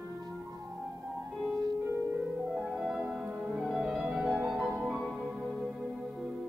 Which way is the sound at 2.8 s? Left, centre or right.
Centre.